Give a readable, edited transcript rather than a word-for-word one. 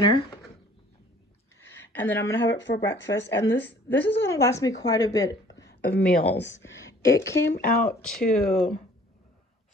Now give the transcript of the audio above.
And then I'm gonna have it for breakfast. And this is gonna last me quite a bit of meals. It came out to